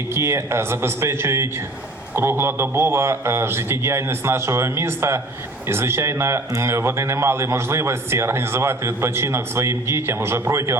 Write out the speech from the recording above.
Які забезпечують круглодобово життєдіяльність нашого міста. І, звичайно, вони не мали можливості організувати відпочинок своїм дітям уже протягом.